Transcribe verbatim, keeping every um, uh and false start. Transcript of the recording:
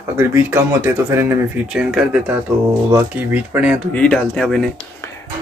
अगर बीज कम होते तो फिर इन्हें मैं फीड चेंज कर देता, तो बाकी बीज पड़े हैं तो यही डालते हैं अब इन्हें।